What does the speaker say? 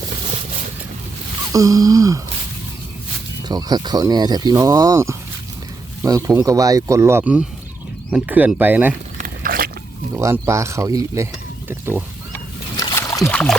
เขาคักเขาแน่แท้พี่น้อง เมื่อผมก็วายกดรอบ มันเคลื่อนไปนะ ก็วานปลาเขาอีหลีเลยจากตัว